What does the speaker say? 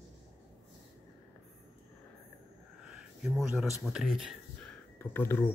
И можно рассмотреть поподробнее.